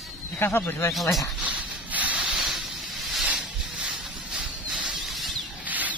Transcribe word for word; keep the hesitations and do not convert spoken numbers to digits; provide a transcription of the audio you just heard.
Kasa beri lai salaya.